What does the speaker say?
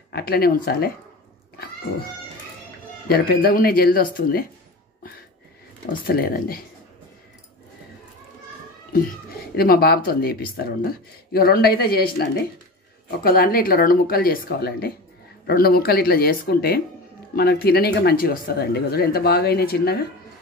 అట్లనే ఉంచాలి. జర పెద్దగా ఉన్నాయి, జల్ది వస్తుంది, వస్తలేదండి. ఇది మా బాబుతో చేపిస్తారు రెండు. ఇక రెండు అయితే చేసినండి. ఒక్క దాంట్లో ఇట్లా రెండు ముక్కలు చేసుకోవాలండి. రెండు ముక్కలు ఇట్లా చేసుకుంటే మనకు తిననీకి మంచిగా వస్తుందండి. ఎంత బాగా అయినాయి చిన్నగా.